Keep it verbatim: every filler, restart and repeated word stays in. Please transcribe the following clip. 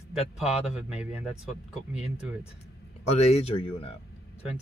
That part of it maybe, and that's what got me into it. What age are you now?